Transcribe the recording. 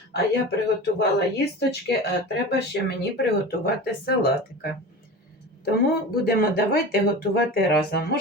А я приготувала їсточки, а треба ще мені приготувати салатика. Тому будемо давайте готувати разом.